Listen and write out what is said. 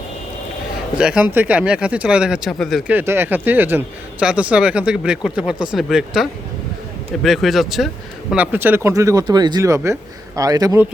এখান থেকে আমি এক হাতে চালাই দেখাচ্ছি আপনাদেরকে। এটা এক হাতে এজেন্ট চালাতেছেন, আবার এখান থেকে ব্রেক করতে পারতেছেন, ব্রেকটা ব্রেক হয়ে যাচ্ছে। মানে আপনি চাইলে কন্ট্রোল করতে পারেন ইজিলিভাবে। আর এটা মূলত।